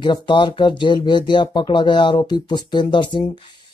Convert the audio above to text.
गिरफ्तार कर जेल भेज दिया। पकड़ा गया आरोपी पुष्पेंद्र सिंह।